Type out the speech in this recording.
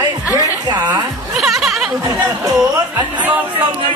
Ay, girl ka? Ang soft-soft.